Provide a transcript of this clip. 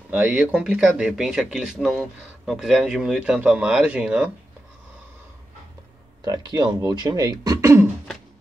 Aí é complicado. De repente aqui eles não quiseram diminuir tanto a margem, né? Tá aqui, ó, 1,5 volt.